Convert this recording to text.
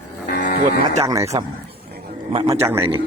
โทษมาจากไหนครับ มาจากไหนนี่